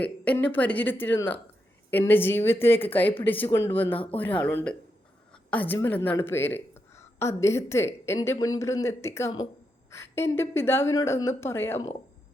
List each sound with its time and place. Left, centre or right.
0.0 s a woman's voice: centre